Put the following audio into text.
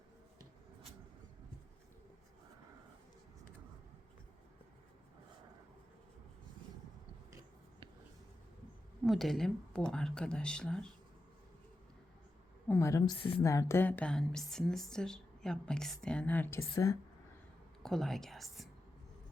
Modelim bu arkadaşlar. Umarım sizler de beğenmişsinizdir. Yapmak isteyen herkese kolay gelsin.